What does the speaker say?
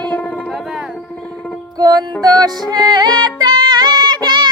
কোন দোষে।